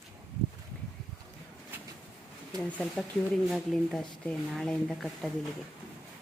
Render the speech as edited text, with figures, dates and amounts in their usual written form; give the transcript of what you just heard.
ಇದೊಂದು ಸ್ವಲ್ಪ ಕ್ಯೂರಿಂಗ್ ಆಗಲಿ ಅಂತ ಅಷ್ಟೇ, ನಾಳೆಯಿಂದ ಕಟ್ಟೋದಿಲ್ಲಿಗೆ.